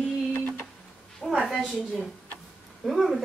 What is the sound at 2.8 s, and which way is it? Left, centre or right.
Speech, centre.